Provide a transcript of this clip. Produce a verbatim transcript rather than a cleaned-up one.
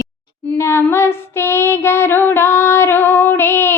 నమస్తే గరుడారూఢే.